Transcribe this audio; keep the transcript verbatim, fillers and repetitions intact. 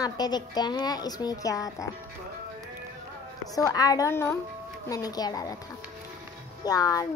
यहाँ पे देखते हैं इसमें क्या आता है। सो I don't know मैंने क्या डाला था यार।